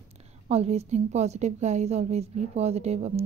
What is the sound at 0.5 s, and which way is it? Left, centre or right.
A woman's voice, right.